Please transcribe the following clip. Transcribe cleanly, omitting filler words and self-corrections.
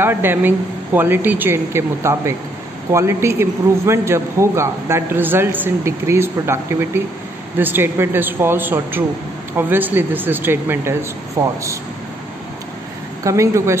Deming quality chain के मुताबिक quality improvement जब होगा, that results in decrease productivity. This statement is false or true? Obviously this statement is false. Coming to question.